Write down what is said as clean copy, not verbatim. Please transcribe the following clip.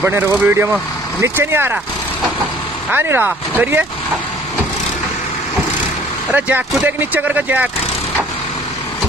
बने रहो वीडियो में। नीचे नहीं आ रहा, आ नहीं रहा, करिए। अरे जैक को देख नीचे करके जैक।